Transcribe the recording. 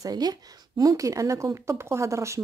عليه. ممكن انكم تطبقوا هذا الرشمه.